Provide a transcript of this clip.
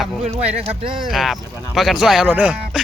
รวยๆ นะครับเด้อ ครับ พากันซอยเอาโลดเด้อ